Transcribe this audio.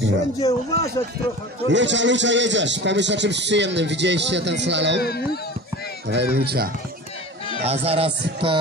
Będzie uważać trochę. Lucia, Lucia, jedziesz. Pomyśl o czymś przyjemnym. Widzieliście ten slalom? Dawaj, Lucia. A zaraz po...